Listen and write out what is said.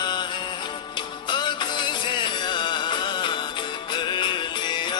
है, ओ तुझे याद कर लिया।